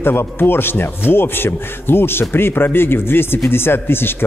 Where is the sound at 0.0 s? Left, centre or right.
Left.